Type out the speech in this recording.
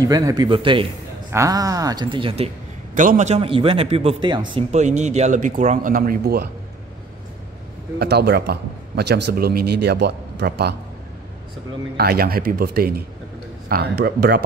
Event happy birthday. Ah, cantik-cantik. Kalau macam event happy birthday yang simple ini, dia lebih kurang 6,000 ah. Atau berapa? Macam sebelum ini dia buat berapa? Sebelum ini. Ah, yang happy birthday ini. Ah, berapa?